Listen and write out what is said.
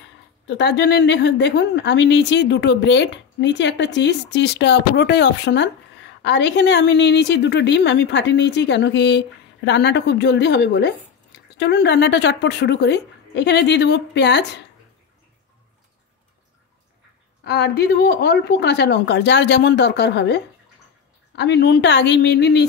তো তার জন্য দেখুন আমি নিয়েছি দুটো ব্রেড, নিয়েছি একটা চিজ, চিজটা পুরোটাই অপশনাল। আর এখানে আমি নিয়ে নিয়েছি দুটো ডিম, আমি ফাটিয়ে নিয়েছি কেন কি রান্নাটা খুব জলদি হবে বলে। চলুন রান্নাটা চটপট শুরু করি। এখানে দিয়ে দেবো পেঁয়াজ, আর দিয়ে দেবো অল্প কাঁচা লঙ্কার, যার যেমন দরকার হবে। আমি নুনটা আগেই মেনে নিয়েছি।